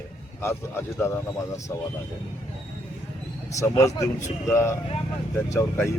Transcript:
आज अजितदादांना माझा सवाल आहे, समज देऊन सुद्धा त्यांच्यावर काही.